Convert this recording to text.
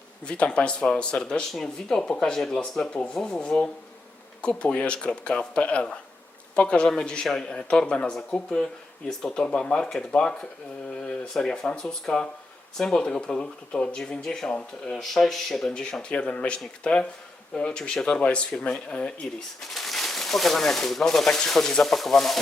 Witam Państwa serdecznie w wideopokazie dla sklepu www.kupujesz.pl. Pokażemy dzisiaj torbę na zakupy. Jest to torba Market Bag, seria francuska. Symbol tego produktu to 9671-T. Oczywiście torba jest z firmy Iris. Pokażemy, jak to wygląda. Tak przychodzi zapakowana.